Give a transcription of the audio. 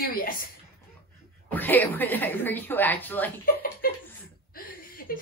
Serious. Wait, were you actually?